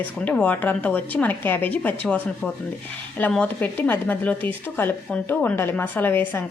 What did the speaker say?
వేసుకుంటే వాటర్ అంతా వచ్చి మనకి క్యాబేజీ పచ్చివాసన పోతుంది. ఇలా మూత పెట్టి మధ్య మధ్యలో తీస్తూ కలుపుకుంటూ ఉండాలి. మసాలా వేసాం.